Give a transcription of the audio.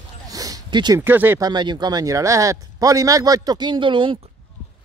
Kicsim középen megyünk, amennyire lehet. Pali, meg vagytok, indulunk!